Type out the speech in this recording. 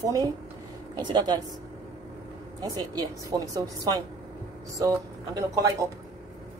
Foamy. Can you see that, guys? Can you see it? Yeah, it's foamy, so it's fine. So I'm gonna cover it up.